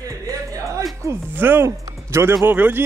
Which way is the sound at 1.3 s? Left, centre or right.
Right.